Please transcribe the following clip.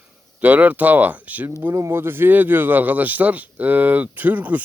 Döner tava. Şimdi bunu modifiye ediyoruz arkadaşlar. Türk